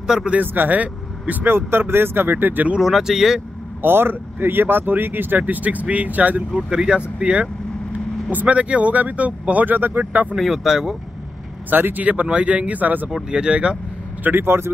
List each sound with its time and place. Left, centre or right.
0.0 s speech: centre
0.3 s speech: right
1.4 s speech: right
2.8 s speech: centre
3.8 s speech: right
6.5 s speech: centre; by 10.2 s right
10.3 s speech: centre
11.7 s speech: right
12.0 s speech: right
13.3 s speech: centre
14.2 s speech: right